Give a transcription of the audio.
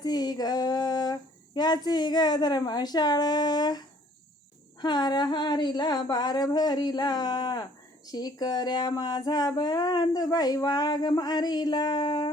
याची ग धर्मशाळा. हार हारीला बार भरिला, शिकऱ्या माझा बंधुबाई वाघ मारिला.